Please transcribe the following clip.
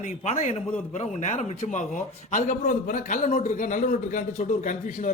நீங்கள் பணம் எண்ணும்போது வந்து பாருங்க உங்க நேரம் மிச்சமாகும். அதுக்கப்புறம் வந்து பாருங்க கள்ள நோட்டு இருக்கா நல்ல நோட்டு இருக்கான்னு சொல்லிட்டு ஒரு கன்ஃபியூஷன்.